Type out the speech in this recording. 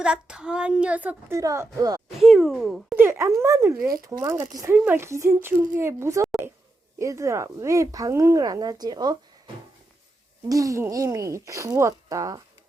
보다 더한 녀석들아. 휴. 근데 암만을 왜 도망갔지? 설마 기생충에 무서워? 얘들아, 왜 반응을 안 하지? 어? 니 이미 죽었다.